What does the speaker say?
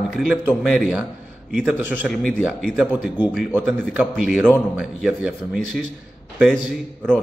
Μικρή λεπτομέρεια, είτε από τα social media είτε από την Google, όταν ειδικά πληρώνουμε για διαφημίσεις, παίζει ρόλο.